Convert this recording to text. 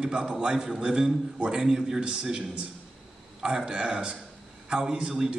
About the life you're living or any of your decisions. I have to ask, how easily do